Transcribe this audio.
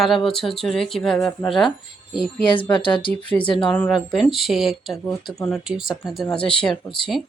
সারা বছর জুড়ে কিভাবে আপনারা এই পেঁয়াজ বাটা ডিপ ফ্রিজে নরম রাখবেন সেই একটা গুরুত্বপূর্ণ টিপস আপনাদের মাঝে শেয়ার করছি।